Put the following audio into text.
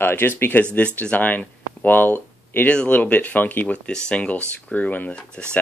Just because this design, while it is a little bit funky with this single screw and the